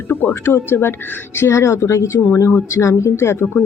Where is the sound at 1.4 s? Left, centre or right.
Left.